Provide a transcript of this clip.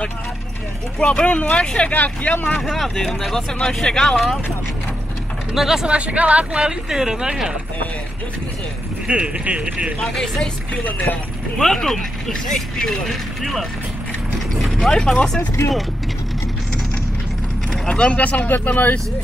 O problema não é chegar aqui e amarrar a geladeira. O negócio é nós chegar lá. O negócio é nós chegar lá com ela inteira, né, cara? É, Deus quiser. Paguei 6 pila nela. Quanto? 6 pila. 6 pila. Vai, pagou 6 pila. Agora vamos caçar um canto pra nós.